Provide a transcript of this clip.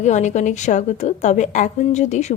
অনেক অনেক স্বাগত। তবে এখন যদি